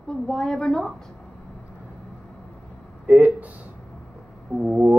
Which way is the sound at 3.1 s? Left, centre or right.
Right.